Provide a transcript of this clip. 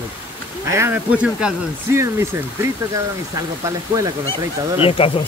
Allá me puse un calzoncillo en mi centrito, cabrón, y salgo para la escuela con los 30 dólares. ¿Y el calzoncillo?